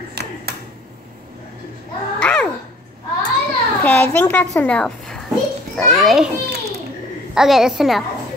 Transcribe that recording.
Ah! Okay, I think that's enough. Okay, that's enough.